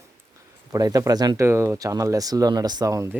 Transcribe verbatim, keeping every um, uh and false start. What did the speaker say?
ఇప్పుడైతే ప్రజెంట్ చాలా లెస్లో నడుస్తూ ఉంది.